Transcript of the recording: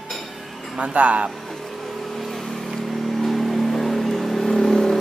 Mantap.